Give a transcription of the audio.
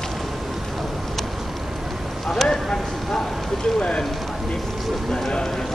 I've heard Madison Park, they do like stuff there.